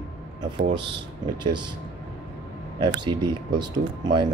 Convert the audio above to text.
A force which is FCD equals to minus.